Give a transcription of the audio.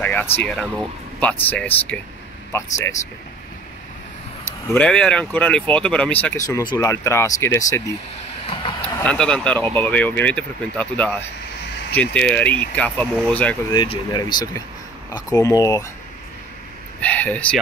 Ragazzi, erano pazzesche, pazzesche. Dovrei avere ancora le foto, però mi sa che sono sull'altra scheda SD. Tanta tanta roba, vabbè, ovviamente frequentato da gente ricca, famosa e cose del genere, visto che a Como si